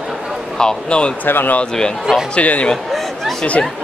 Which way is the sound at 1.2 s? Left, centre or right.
Left.